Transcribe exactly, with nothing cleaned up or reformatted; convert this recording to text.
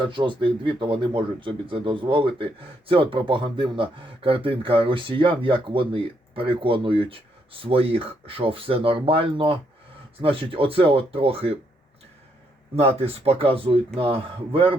шостих дві, то вони можуть собі це дозволити. Це от пропагандивна картинка росіян, як вони переконують своїх, що все нормально. Значить, оце от трохи натиск показують на верб.